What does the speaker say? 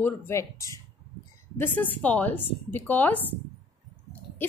Wet. This is false because if